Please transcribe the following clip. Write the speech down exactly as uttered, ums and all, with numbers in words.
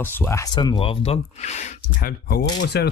وأحسن وأفضل. حلو، هو هو سعر.